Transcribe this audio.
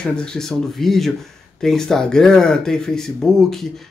Na descrição do vídeo, tem Instagram, tem Facebook.